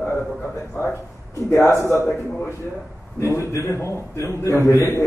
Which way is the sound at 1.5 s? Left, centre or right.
Left.